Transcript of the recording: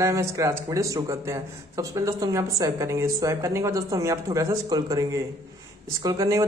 मैं स्क्रैच की वीडियो शुरू करते हैं। सबसे पहले दोस्तों हम यहाँ पर स्वाइप करेंगे। स्वाइप करने के बाद दोस्तों हम यहाँ पर थोड़ा सा स्क्रॉल करेंगे। स्क्रॉल करने के बाद।